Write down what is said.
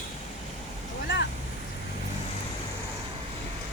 Wala.